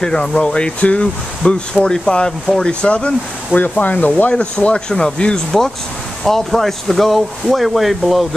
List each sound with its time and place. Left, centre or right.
0.0 s speech: centre; by 4.3 s left
4.3 s speech: left; by 8.3 s centre